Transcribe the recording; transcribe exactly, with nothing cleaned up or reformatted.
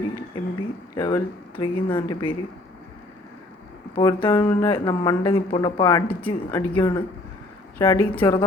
M B level three എന്നാണ് എന്റെ പേര്. അപ്പോൾ ഒരുത്തൻ മണ്ട നിൽപ്പുണ്ട്. അപ്പോൾ അടിച്ച് അടിക്കുകയാണ്. പക്ഷെ അടി ചെറുതാ.